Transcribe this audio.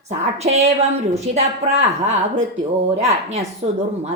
സാക്ഷേപം രുഷിതപ്രാഹ ഭൃത്യോ രാജ്ഞഃ.